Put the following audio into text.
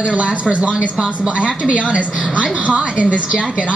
Lasts for as long as possible. I have to be honest, I'm hot in this jacket.